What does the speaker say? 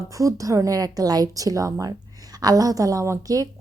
অদ্ভুত ধরনের একটা লাইফ ছিল আমার। আল্লাহ তাআলা আমাকে।